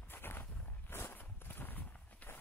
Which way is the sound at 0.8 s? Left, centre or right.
Left.